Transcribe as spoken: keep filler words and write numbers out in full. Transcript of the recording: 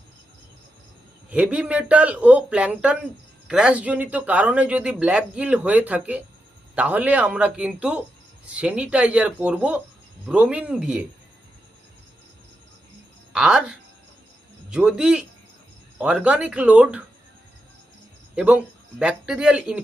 Heavy metal ও plankton ক্র্যাশজনিত কারণে যদি black Gill হয়ে থাকে, তাহলে আমরা কিন্তু স্যানিটাইজার করব ব্রোমিন দিয়ে। আর যদি অর্গানিক লোড এবং ব্যাকটেরিয়াল।